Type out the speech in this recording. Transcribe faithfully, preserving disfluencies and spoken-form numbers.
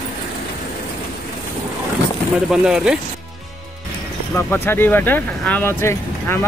मैले बन्द गरिदिएँ। ल पछाडिबाट आमा चाहिँ आमा।